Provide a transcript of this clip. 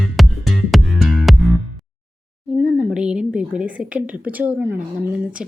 ഇന്ന് നമ്മുടെ ഏലിയൻ ബേബിയുടെ സെക്കൻഡ് ട്രിപ്പ് ചോറൂണാണ്. നമ്മളിന്ന്.